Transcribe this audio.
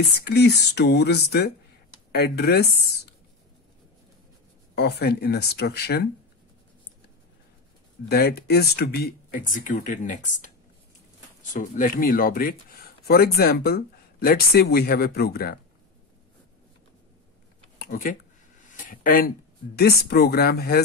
Basically stores the address of an instruction that is to be executed next. So let me elaborate. For example, let's say we have a program, okay, and this program has